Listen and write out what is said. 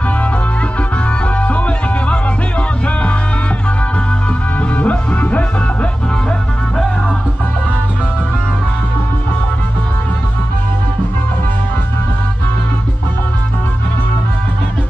Súbele que va vacío, che.